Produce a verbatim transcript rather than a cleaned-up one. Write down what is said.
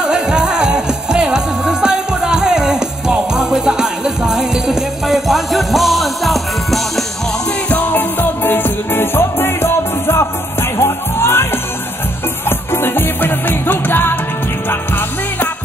เลยแท้ให้รักจะใส่บ่ได้บอกมาเพื่อจะอายและใส่จะเก็บไปฝันคือทอนเจ้าไอ้กอดไอ้หอมที่ดมดมได้สื่อได้ชมได้ดมชอบไอ้หอมโอ้ย แต่นี่เป็นสิ่งทุกอย่างไอ้กินหลักฐานนี่นะ